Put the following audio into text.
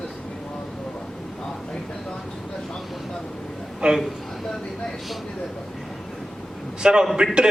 ನೀವು title launch ಇಂದ shock ಕೊಡ್ತಾ ಬಂದಿದ್ದೀರಾ. ಹೌದು. ಆ ಥರದ್ದು ಇನ್ನ ಎಷ್ಟೊಂದಿದೆ. ಸರ್, ಅವ್ರು ಬಿಟ್ಟರೆ.